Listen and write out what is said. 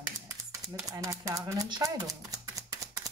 Jetzt mit einer klaren Entscheidung.